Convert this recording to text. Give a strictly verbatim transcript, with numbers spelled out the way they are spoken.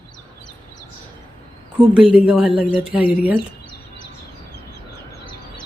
खूप बिल्डिंगा व्हायला लागल्यात ह्या एरियात.